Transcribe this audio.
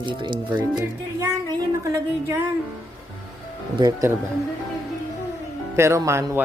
Dito inverter. Inverter yan. Ayan, nakalagay dyan. Inverter ba? Inverter dito eh. Pero manual.